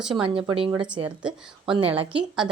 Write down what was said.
കുറച്ച് മഞ്ഞൾപ്പൊടിയും കൂടെ ചേർത്ത് ഒന്നിളക്കി. അത്.